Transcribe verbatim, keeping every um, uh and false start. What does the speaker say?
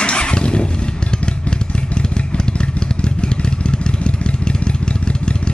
(no speech)